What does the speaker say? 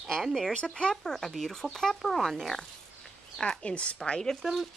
And there's a pepper, a beautiful pepper on there. In spite of the